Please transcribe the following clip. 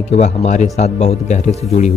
कि वह हमारे साथ बहुत गहरे से जुड़ी।